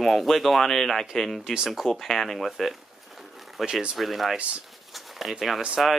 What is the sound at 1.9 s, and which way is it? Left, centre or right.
Speech, centre.